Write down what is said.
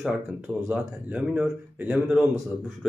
Şarkının tonu zaten la minör ve la minör olmasa da bu